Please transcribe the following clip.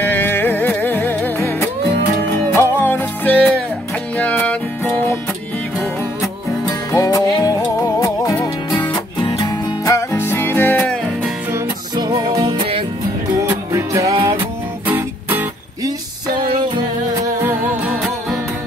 어느새 하얀 꽃 피고 당신의 웃음 속에 눈물 자국이 있어요.